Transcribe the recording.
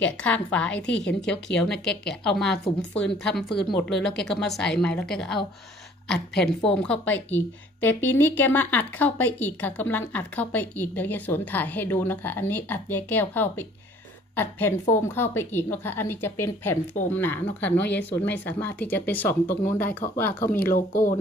แกะข้างฝาไอ้ที่เห็นเขียวๆนะแกแกะเอามาสุมฟืนทำฟืนหมดเลยแล้วแกก็มาใส่ใหม่แล้วแกก็เอา อัดแผ่นโฟมเข้าไปอีก แต่ปีนี้แกมาอัดเข้าไปอีกค่ะกำลังอัดเข้าไปอีกเดี๋ยวยายสนถ่ายให้ดูนะคะ อันนี้อัดยายแก้วเข้าไป อัดแผ่นโฟมเข้าไปอีกนะคะ อันนี้จะเป็นแผ่นโฟมหนาเนาะค่ะเนาะยายสนไม่สามารถที่จะไปส่องตรงนู้นได้เพราะว่าเขามีโลโก้